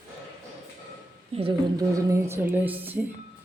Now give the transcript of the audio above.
এরকম দুধ নিয়ে চলে এসেছি।